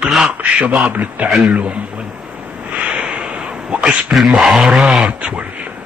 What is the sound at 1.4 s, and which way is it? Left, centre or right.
Speech, right.